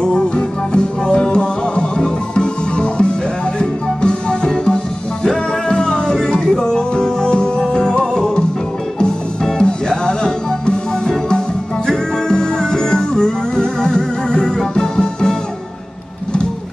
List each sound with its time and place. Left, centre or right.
0.0 s music: centre
9.6 s music: centre